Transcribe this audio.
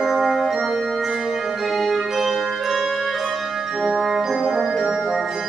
(no speech)